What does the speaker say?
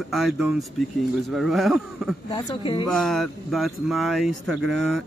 I don't speak English very well. That's okay. But my Instagram.